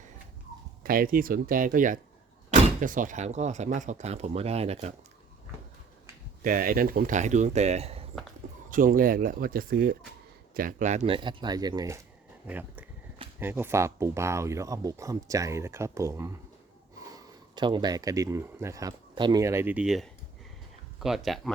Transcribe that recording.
ใครที่สนใจก็อยาก จะสอบถามก็สามารถสอบถามผมมาได้นะครับ แต่ไอ้นั้นผมถ่ายให้ดูตั้งแต่ ช่วงแรกแล้วว่าจะซื้อ จากร้านไหน add ไลน์ยังไงนะครับ งั้นก็ฝากปู่บาวอยู่แล้วอ้อมบุกห้อมใจนะครับผม ช่องแบกกระดินนะครับ ถ้ามีอะไรดีๆ ก็จะมา